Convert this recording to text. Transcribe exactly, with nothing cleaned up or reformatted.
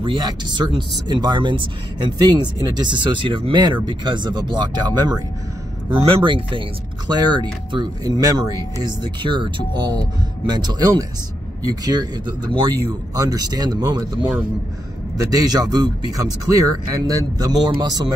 React to certain environments and things in a disassociative manner because of a blocked out memory. Remembering things, clarity through in memory is the cure to all mental illness. You cure, the, the more you understand the moment, the more the deja vu becomes clear, and then the more muscle memory.